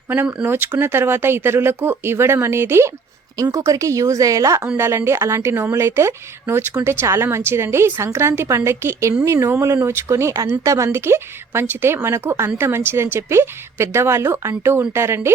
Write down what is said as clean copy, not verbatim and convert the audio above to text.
మనం నోచుకున్న తర్వాత ఇతరులకు ఇవ్వడం అనేది ఇంకొకరికి యూజ్ అయ్యేలా ఉండాలండి. అలాంటి నోములైతే నోచుకుంటే చాలా మంచిదండి. సంక్రాంతి పండగకి ఎన్ని నోములు నోచుకొని అంతమందికి పంచితే మనకు అంత మంచిదని చెప్పి పెద్దవాళ్ళు అంటూ ఉంటారండి.